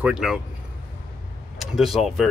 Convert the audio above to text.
Quick note, this is all very